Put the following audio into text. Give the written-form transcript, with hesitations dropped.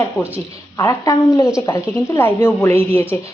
করছি। আর একটা আনন্দ লেগেছে, কালকে কিন্তু লাইভেও বলেই দিয়েছে।